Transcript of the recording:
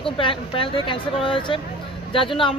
Panel থেকে cancel করা হয়েছে, যার জন্য।